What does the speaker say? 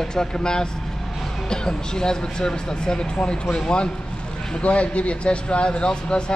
Truckermax. The machine has been serviced on 7/20/21. I'm gonna go ahead and give you a test drive. It also does